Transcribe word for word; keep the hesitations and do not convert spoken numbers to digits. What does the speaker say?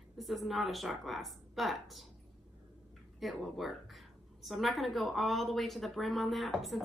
This is not a shot glass, but it will work. So I'm not gonna go all the way to the brim on that since